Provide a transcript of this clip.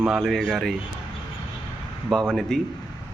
మాలవీయ గారి భవన్ ఇది.